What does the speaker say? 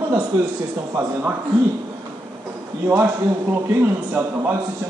Uma das coisas que vocês estão fazendo aqui, e eu acho que eu coloquei no enunciado do trabalho, se chama